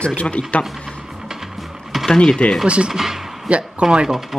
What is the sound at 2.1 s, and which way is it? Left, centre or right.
Speech, centre.